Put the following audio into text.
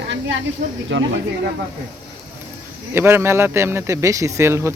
জন্মায়। এবার মেলাতে এমনিতে বেশি সেল।